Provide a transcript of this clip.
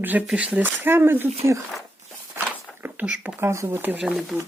Вже пішли схеми до тих, тож показувати вже не буду.